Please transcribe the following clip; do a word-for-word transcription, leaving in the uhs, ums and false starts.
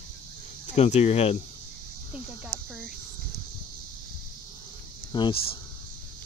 It's going through your head. I think I got first. Nice.